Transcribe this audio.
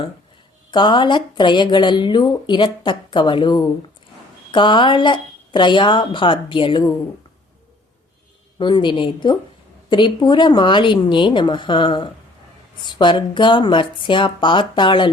ಕಾಲತ್ರಯಗಳಲ್ಲೂ ಇರತಕ್ಕವಳು, ಕಾಲತ್ರಯಾಬಾಧ್ಯಳು. ಮುಂದಿನದು ತ್ರಿಪುರ ಮಾಲಿನ್ಯೈ ನಮಃ. ಸ್ವರ್ಗ, ಮರ್ತ್ಯ, ಪಾತಾಳ.